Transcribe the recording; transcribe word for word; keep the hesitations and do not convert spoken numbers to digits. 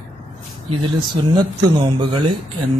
ഇതിൽ സുന്നത്ത് നോമ്പുകൾ.